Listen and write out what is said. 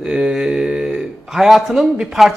Hayatının bir parçası.